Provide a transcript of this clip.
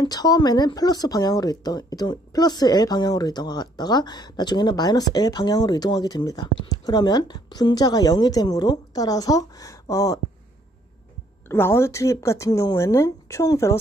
처음에는 플러스 방향으로 이동, 플러스 L 방향으로 이동하다가 나중에는 마이너스 L 방향으로 이동하게 됩니다. 그러면 분자가 0이 됨으로 따라서 round trip 같은 경우에는 총